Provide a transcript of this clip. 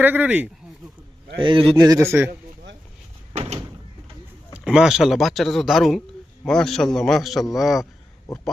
এই যে দুধ নিয়ে যেতেছে। মাশাল্লাহ, বাচ্চাটা তো দারুণ। মাশাল্লাহ মাশাল্লাহ, ওর।